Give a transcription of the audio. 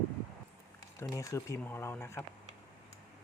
ตัวนี้คือพิมพ์ของเรานะครับ